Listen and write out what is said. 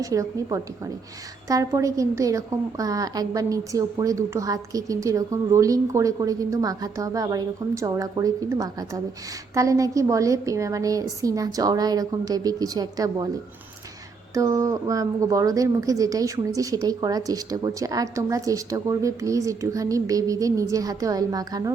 সেরকমই পটি করে। তারপরে কিন্তু এরকম একবার নিচে ওপরে দুটো হাতকে কিন্তু এরকম রোলিং করে করে কিন্তু মাখাতে হবে, আবার এরকম চওড়া করে কিন্তু মাখাতে হবে। তাহলে নাকি বলে মানে সিনা চওড়া এরকম টাইপের কিছু একটা বলে। তো বড়দের মুখে যেটাই শুনেছি সেটাই করার চেষ্টা করছি। আর তোমরা চেষ্টা করবে প্লিজ একটুখানি বেবিদের নিজের হাতে অয়েল মাখানোর।